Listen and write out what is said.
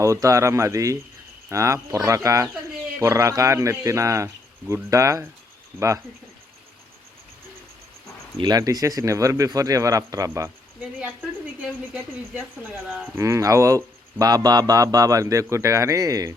అవతారం అది. పుర్రక పుర్రక నెత్తిన గుడ్డ బా. ఇలాంటి issues never before ever after అబ్బా. నేను ఎట్టుంటే నీకేం, నీకైతే విజ్ చేస్తున్నా కదా. అవు అవు, బాబా బాబా బాబా అని దేక్కుంటే కానీ.